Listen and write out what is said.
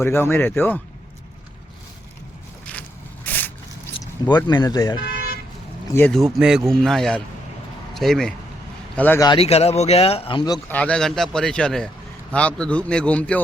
गोरेगांव में रहते हो? बहुत मेहनत है यार, ये धूप में घूमना यार, सही में। साला गाड़ी खराब हो गया, हम लोग आधा घंटा परेशान है। आप तो धूप में घूमते हो।